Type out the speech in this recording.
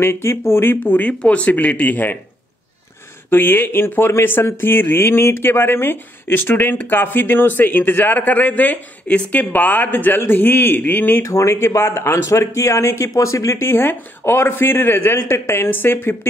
की पूरी पूरी पॉसिबिलिटी है। तो ये इंफॉर्मेशन थी रीनीट के बारे में। स्टूडेंट काफी दिनों से इंतजार कर रहे थे। इसके बाद जल्द ही रीनीट होने के बाद आंसर की आने की पॉसिबिलिटी है और फिर रिजल्ट 10 से 50